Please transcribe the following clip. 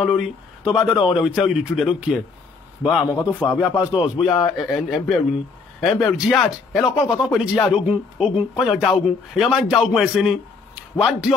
Lórí tó bá dọ́dọ̀ wọn, they will tell you the truth. They don't care. But àmọ́ nǹkan tó fà á, bóyá pastors, bóyá ẹ̀ ń bẹ̀rù ni, ẹ̀ ń bẹ̀rù jihad. Ẹ lọ kọ́ nǹkan tó ń pè ní jihad, ogun, ogun kọ́yàn ja ogun. Èèyàn máa ń ja ogun ẹ̀sìn ni. Wàá di.